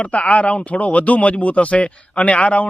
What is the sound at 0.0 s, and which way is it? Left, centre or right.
Speech, left.